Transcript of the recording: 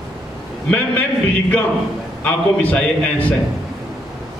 Même brigand akomisa ye un saint.